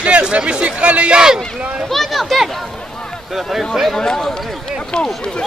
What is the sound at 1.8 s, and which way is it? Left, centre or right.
Speech, centre.